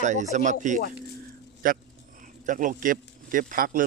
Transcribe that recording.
ใส่สมาธิ จักเราเก็บผักหรือ